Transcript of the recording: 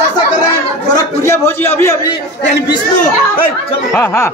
ऐसा कर रहे हैं गोरखपुरिया भौजी अभी अभी यानी विष्णु। हाँ।